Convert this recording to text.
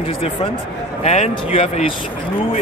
Is different, and you have a screw.